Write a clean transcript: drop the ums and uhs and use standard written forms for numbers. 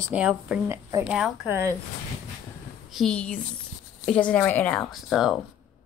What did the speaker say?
Snail for right now because he doesn't right now, so.